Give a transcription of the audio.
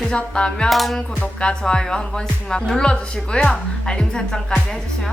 드셨다면 구독과 좋아요 한 번씩만 눌러주시고요. 알림 설정까지 해주시면.